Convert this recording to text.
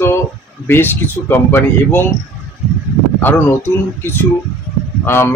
বেশ কিছু কোম্পানি এবং আরও নতুন কিছু।